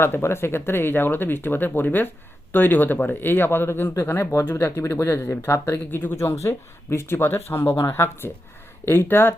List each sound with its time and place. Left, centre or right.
0.0 s speech: left